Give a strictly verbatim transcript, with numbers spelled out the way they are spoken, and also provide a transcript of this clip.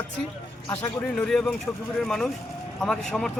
আশা করি নড়িয়া এবং সখীপুরের মানুষ আমাকে সমর্থন।